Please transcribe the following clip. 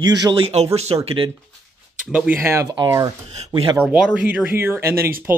Usually over-circuited, but we have our water heater here, and then he's pulled